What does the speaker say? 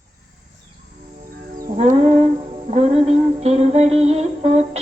ஓம் குருவின் திருவடியே போற்றி.